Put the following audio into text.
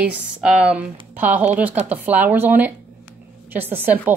These potholders got the flowers on it. Just a simple